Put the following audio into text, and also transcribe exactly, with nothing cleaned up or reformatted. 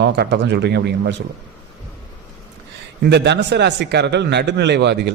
கரெக்டாக தான் சொல்கிறீங்க அப்படிங்கிற மாதிரி சொல்லுவோம். இந்த தனுசு ராசிக்காரர்கள் நடுநிலைவாதிகள்.